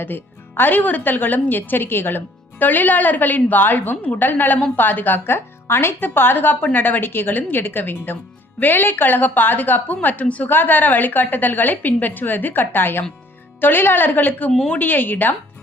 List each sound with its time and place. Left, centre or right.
0.0 s speech: left
10.5 s speech: left